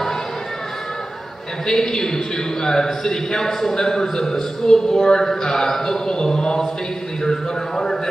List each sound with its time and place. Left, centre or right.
1.7 s a man's voice: centre